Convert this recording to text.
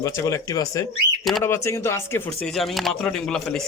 বাচ্চাগুলো অ্যাক্টিভ আছে, তিনোটা বাচ্চা কিন্তু আজকে ফুটছে। এই যে আমি মাত্র ডিমগুলো ফেলেছি।